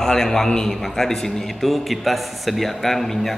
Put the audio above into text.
Hal yang wangi, maka di sini itu kita sediakan minyak.